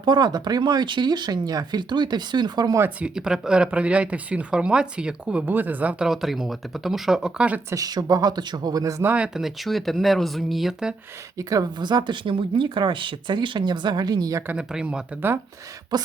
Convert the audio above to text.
Порада: приймаючи рішення, фільтруйте всю інформацію і перепровіряйте всю інформацію, яку ви будете завтра отримувати. Тому що окажеться, що багато чого ви не знаєте, не чуєте, не розумієте. І в завтрашньому дні краще це рішення взагалі ніяке не приймати. Да?